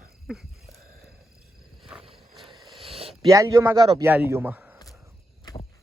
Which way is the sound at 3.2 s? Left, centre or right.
Centre.